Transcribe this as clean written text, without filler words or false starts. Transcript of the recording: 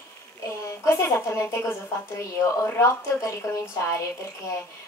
Questo è esattamente cosa ho fatto io, ho rotto per ricominciare perché